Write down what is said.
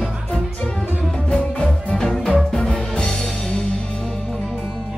(no speech)